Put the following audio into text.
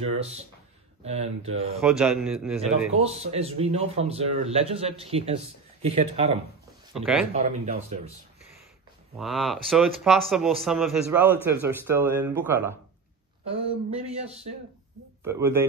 And Khoja Nizaddin. And of course, as we know from their legends, that he had harem. Okay. Harem in downstairs. Wow. So it's possible some of his relatives are still in Bukhara. Maybe yes, yeah. But would they